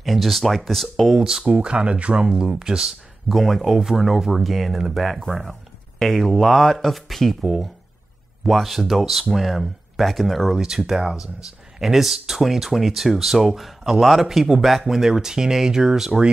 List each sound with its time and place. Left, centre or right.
0.0 s speech: centre
1.0 s speech: centre
1.4 s speech: right
3.3 s speech: centre
10.6 s speech: centre